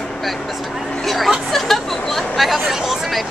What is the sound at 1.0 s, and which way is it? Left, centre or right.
Speech, centre.